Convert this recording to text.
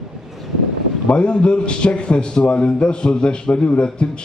Bayındır Çiçek Festivali'nde sözleşmeli üretim.